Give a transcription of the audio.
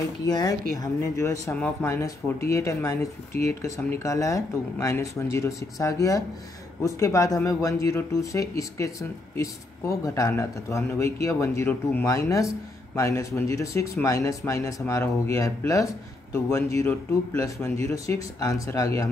किया है कि हमने जो है sum of -48 and -58 का सम निकाला है, तो -106 आ गया है। उसके बाद हमें 102 से इसको घटाना था, तो हमने वही किया, 102 minus -106 minus minus हमारा हो गया है प्लस, तो 102 प्लस 106 आंसर आ गया।